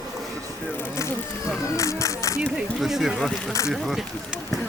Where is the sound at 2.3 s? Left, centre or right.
Centre.